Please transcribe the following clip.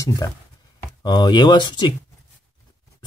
친다. 얘와 수직.